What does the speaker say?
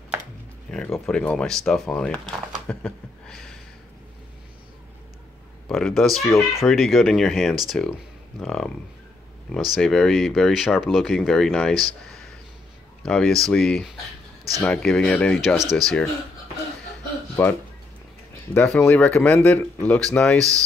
Here I go putting all my stuff on it. But it does feel pretty good in your hands too. I must say, very, very sharp looking, very nice. Obviously, it's not giving it any justice here, but definitely recommend it. Looks nice.